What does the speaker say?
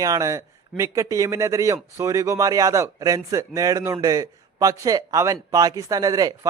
മിക്ക ടീമിനെതിരെയും സൂര്യകുമാർ യാദവ് റൺസ് നേടുന്നുണ്ട്. പക്ഷേ അവൻ പാകിസ്ഥാനെതിരെ.